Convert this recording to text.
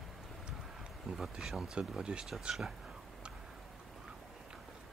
2023.